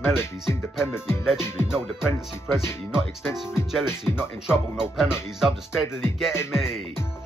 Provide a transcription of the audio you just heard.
Melodies independently legendary, no dependency presently, not extensively jealousy, not in trouble, no penalties, I'm just steadily getting me.